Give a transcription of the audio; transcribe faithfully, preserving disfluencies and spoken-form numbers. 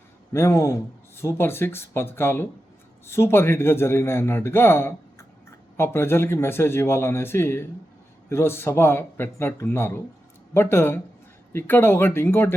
మేము super six పథకాలు super హిట్గా జరిగినాయి అన్నట్టుగా ఆ ప్రజలకి మెసేజ్ ఇవ్వాలనేసి ఈరోజు సభ పెట్టినట్టున్నారు. బట్ ఇక్కడ ఒకటి ఇంకోటి.